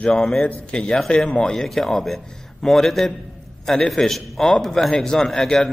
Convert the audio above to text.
جامد که یخ، مایع که آبه. مورد الفش آب و هگزان اگر.